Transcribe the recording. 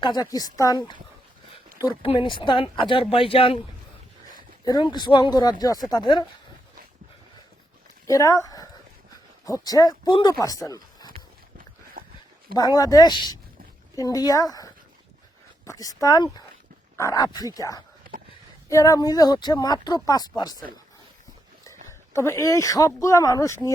Kazakhstan, Turkmenistan, Azerbaijan, এরকম কিছু অঙ্গরাজ্য আছে তাদের। এরা হচ্ছে 15%। বাংলাদেশ, ইন্ডিয়া, পাকিস্তান আর আফ্রিকা, এরা মিলে হচ্ছে মাত্র 5%। তবে এই সবগুলা মানুষ নিয়ে।